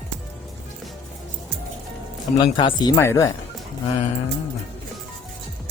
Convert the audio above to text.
กำลังทาสีใหม่ด้วย